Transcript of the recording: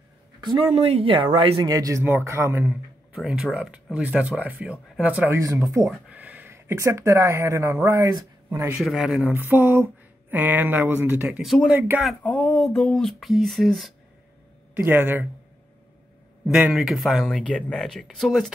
Because normally, yeah, rising edge is more common for interrupt. At least that's what I feel. And that's what I was using before. Except that I had it on rise when I should have had it on fall, and I wasn't detecting. So when I got all those pieces together, then we could finally get magic. So let's